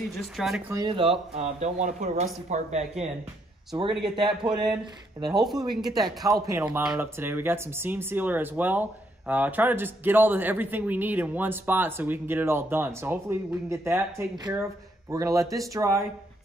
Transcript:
Just trying to clean it up. Don't want to put a rusty part back in. So we're gonna get that put in, and then hopefully we can get that cowl panel mounted up today. We got some seam sealer as well. Trying to just get everything we need in one spot so we can get it all done. So hopefully we can get that taken care of. We're gonna let this dry.